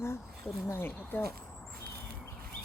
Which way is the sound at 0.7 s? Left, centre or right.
Left.